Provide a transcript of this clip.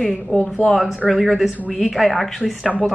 Old vlogs earlier this week, I actually stumbled